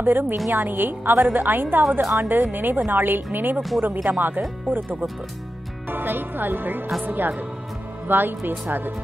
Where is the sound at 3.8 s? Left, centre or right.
Centre.